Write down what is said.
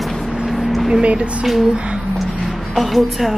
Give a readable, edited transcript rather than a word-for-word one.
We made it to a hotel.